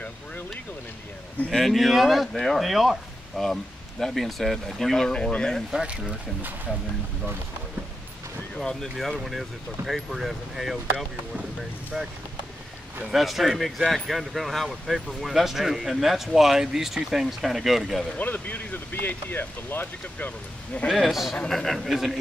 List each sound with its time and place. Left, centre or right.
1.5 s speech: centre
8.5 s speech: centre
8.9 s speech: centre
13.0 s speech: centre
18.1 s speech: left
20.9 s speech: centre
21.8 s speech: centre